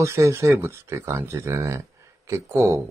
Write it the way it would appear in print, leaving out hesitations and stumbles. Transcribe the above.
生生物っていう感じでね、結構。